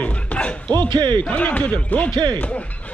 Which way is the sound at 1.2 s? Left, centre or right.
Left.